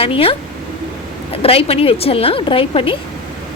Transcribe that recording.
தனியாக ட்ரை பண்ணி வச்சிடலாம். ட்ரை பண்ணி.